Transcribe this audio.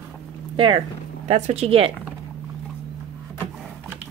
There, that's what you get.